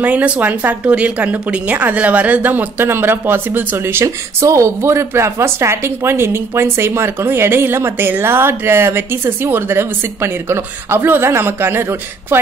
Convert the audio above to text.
-1 factorial கண்டுபிடிங்க. அதில் வர்றது தான் மொத்த number of possible solution. So ஒவ்வொரு starting point ending point சேமாக இருக்கணும். இடையில மற்ற எல்லா வெர்டிசஸையும் ஒரு தடவை விசிட் பண்ணியிருக்கணும். அவ்வளோதான் நமக்கான ரூல்.